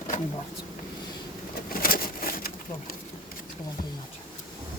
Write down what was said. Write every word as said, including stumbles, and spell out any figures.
Nie bardzo. Dobra, schowam to inaczej.